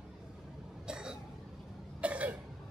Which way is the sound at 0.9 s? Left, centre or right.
Centre.